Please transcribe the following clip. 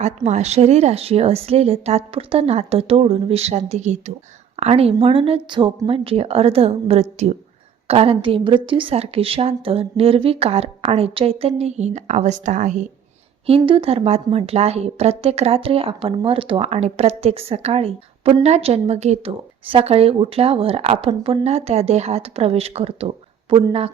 आत्मा शरीराशी असलेले तात्पुरतं नातं तोडून विश्रांती घेतो आणि म्हणूनच झोप म्हणजे अर्ध मृत्यू, कारण ती मृत्यूसारखी शांत, निर्विकार आणि चैतन्यहीन अवस्था आहे. हिंदू धर्मात म्हटलं आहे, प्रत्येक रात्री आपण मरतो आणि प्रत्येक सकाळी पुन्हा जन्म घेतो. सकाळी उठल्यावर आपण पुन्हा त्या देहात प्रवेश करतो, पुन्हा.